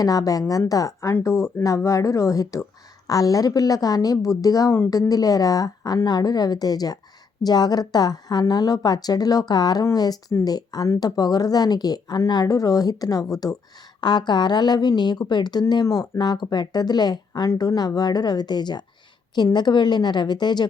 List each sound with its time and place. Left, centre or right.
0.0 s a woman's voice: left
14.0 s a woman's voice: left
15.7 s a woman's voice: left